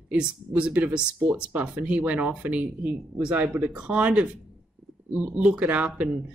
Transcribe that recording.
Was a bit of a sports buff, and he went off and he was able to kind of look it up and